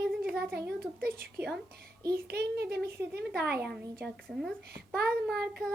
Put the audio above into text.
Yazınca zaten YouTube'da çıkıyor. İzleyin, ne demek istediğimi daha iyi anlayacaksınız. Bazı markalar